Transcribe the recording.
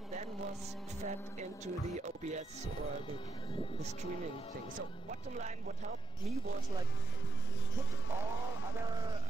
then was fed into the OBS or the streaming thing. So bottom line, what helped me was like put all other